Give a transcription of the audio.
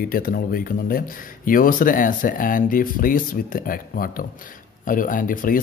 Ethanol ഉപയോഗിക്കുന്നുണ്ട്. Used as a anti freeze with water, ഒരു anti freeze.